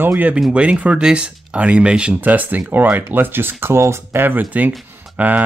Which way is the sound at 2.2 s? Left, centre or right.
Right.